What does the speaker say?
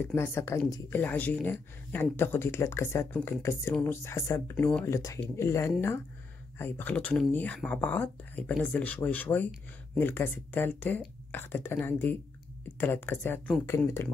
تتماسك عندي العجينة، يعني بتاخد 3 كاسات، ممكن كاستين ونص حسب نوع الطحين اللي عنا. هاي بخلطهم منيح مع بعض. هاي بنزل شوي شوي من الكاسة الثالثة، أخذت أنا عندي 3 كاسات، ممكن مثل ما.